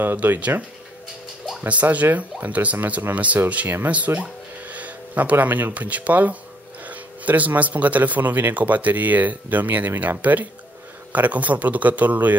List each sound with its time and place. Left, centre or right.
0.0 s speech: right
1.7 s speech: right